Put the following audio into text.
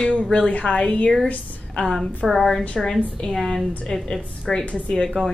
Two really high years for our insurance, and it's great to see it going.